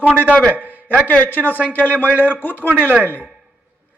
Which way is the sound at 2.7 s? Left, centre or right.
Right.